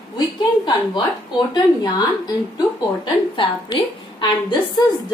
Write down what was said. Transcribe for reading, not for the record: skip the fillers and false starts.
We can convert cotton yarn into cotton fabric, and this is